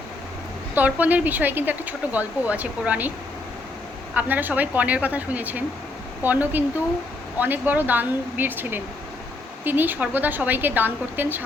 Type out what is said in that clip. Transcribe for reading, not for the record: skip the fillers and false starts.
তর্পণের বিষয়ে কিন্তু একটা ছোট গল্পও আছে পৌরাণিক। আপনারা সবাই কর্ণের কথা শুনেছেন। কর্ণ কিন্তু অনেক বড় দানবীর ছিলেন। তিনি সর্বদা সবাইকে দান করতেন।